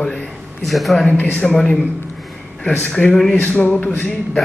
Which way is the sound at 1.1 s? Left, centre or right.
Left.